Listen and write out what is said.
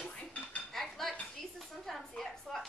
Act like Jesus. Sometimes he acts like